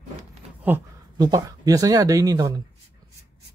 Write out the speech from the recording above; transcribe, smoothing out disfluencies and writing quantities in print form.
Oh, lupa. Biasanya ada ini teman-teman.